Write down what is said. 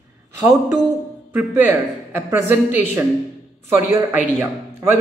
How to prepare a presentation for your idea. Why?